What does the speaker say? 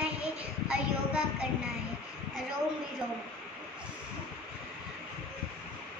है और योगा करना है, अनुलोम विलोम।